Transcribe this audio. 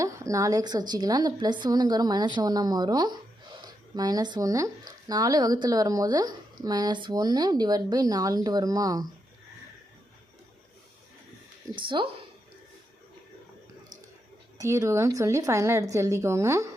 நாலு எக்ஸ் வச்சுக்கலாம். இந்த ப்ளஸ் ஒன்றுங்கிற மைனஸ் ஒன்னாக மாறும். மைனஸ் ஒன்று, நாலு வகுத்தில் வரும்போது மைனஸ் ஒன்று டிவைட் பை நாலுன்ட்டு வருமா? ஸோ தீர்வுகள்னு சொல்லி ஃபைனலாக எடுத்து எழுதிக்கோங்க.